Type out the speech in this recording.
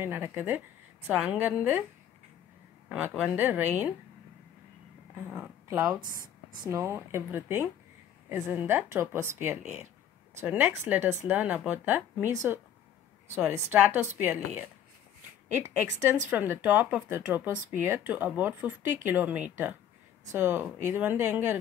நடக்குது. So அங்கேருந்து நமக்கு வந்து rain, clouds, snow, everything is in the troposphere layer. So next let us learn about the stratosphere layer. It extends from the top of the troposphere to about 50 km. So இது வந்து எங்கே?